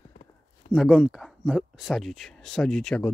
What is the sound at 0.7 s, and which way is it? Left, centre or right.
Speech, centre.